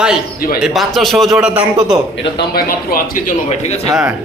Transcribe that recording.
ভাই, জি ভাই। এই বাচ্চা সহ জোড়ার দাম কত? এটার দাম ভাই মাত্র আজকের জন্য ভাই, ঠিক আছে? হ্যাঁ।